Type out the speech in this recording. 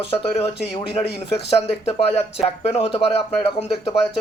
সমস্যা তৈরি হচ্ছে, ইউরিনারি ইনফেকশন দেখতে পাওয়া যাচ্ছে, ব্যাক পেনও হতে পারে আপনার এরকম দেখতে পাওয়া যাচ্ছে।